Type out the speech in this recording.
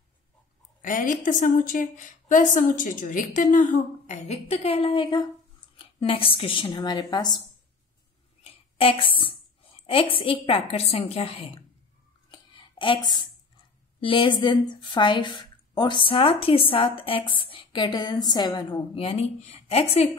अरिक्त समुच्चय वह समुच्चय जो रिक्त ना हो अरिक्त कहलाएगा। नेक्स्ट क्वेश्चन हमारे पास, x एक प्राकृत संख्या है, x less than 5 और साथ ही साथ x greater than 7 हो, यानी x एक